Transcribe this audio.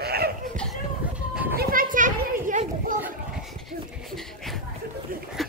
If I check.